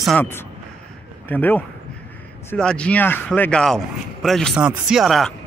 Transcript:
Santo. Entendeu? Cidadinha legal. Brejo Santo, Ceará.